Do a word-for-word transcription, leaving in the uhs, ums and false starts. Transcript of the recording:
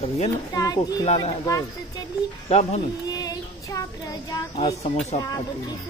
तभी ना उनको खिलाना है। क्या भानु? ये इच्छा प्रजा की आज समोसा पार्टी।